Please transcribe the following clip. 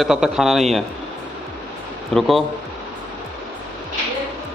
तब तक खाना नहीं है, रुको।